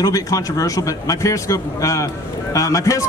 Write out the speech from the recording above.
Little bit controversial, but my Periscope.